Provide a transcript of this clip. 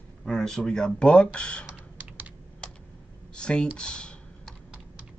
All right, so we got Bucks, Saints,